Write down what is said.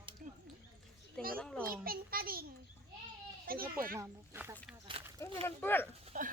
เต็งก็ต้องลอง นี่เป็นกระดิ่ง ที่เขาเปิดน้ำซักผ้ากัน มันเปื้อน